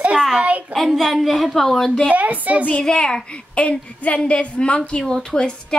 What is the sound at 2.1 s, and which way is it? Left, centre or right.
Speech, right.